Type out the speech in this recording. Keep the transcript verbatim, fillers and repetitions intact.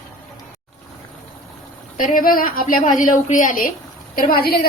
तर हे बघा, आपल्या भाजीला उकळी आले. तर भाजीला एकदा